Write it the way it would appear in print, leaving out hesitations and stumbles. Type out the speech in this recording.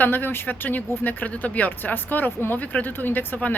Stanowią świadczenie główne kredytobiorcy, a skoro w umowie kredytu indeksowanego